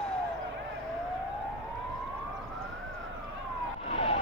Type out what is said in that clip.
(no speech)